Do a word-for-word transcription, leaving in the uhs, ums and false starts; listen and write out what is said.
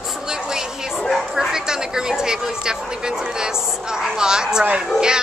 Absolutely, he's perfect on the grooming table. He's definitely been through this uh, a lot. Right. And